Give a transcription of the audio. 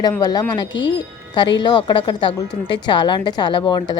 వల్ల మనకి కర్రీలో అక్కడక్కడ తగులుతుంటే చాలా అంటే చాలా బాగుంటుంది.